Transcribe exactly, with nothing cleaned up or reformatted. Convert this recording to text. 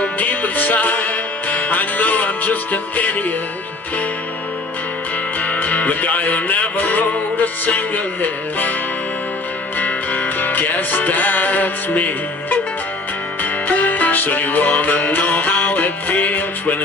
Deep inside, I know I'm just an idiot. The guy who never wrote a single hit. Guess that's me. So you wanna know how it feels when